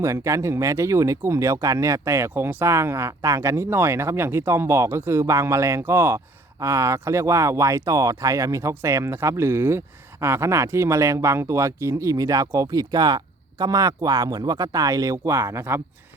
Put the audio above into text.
เหมือนกันถึงแม้จะอยู่ในกลุ่มเดียวกันเนี่ยแต่โครงสร้างต่างกันนิดหน่อยนะครับ อย่างที่ต้อมบอกก็คือบางแมลงก็ เขาเรียกว่าไวต่อไทอะมิทอกแซมนะครับหรือขณะที่แมลงบางตัวกินอิมิดาโคลพริด ก็มากกว่าเหมือนว่าก็ตายเร็วกว่านะครับ